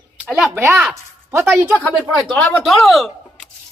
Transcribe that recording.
અલ્યા ભયા, ફતાજી ચો ખબર પડે? ધોળામાં ધોળો.